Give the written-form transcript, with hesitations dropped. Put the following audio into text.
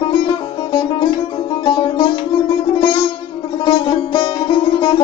(no speech)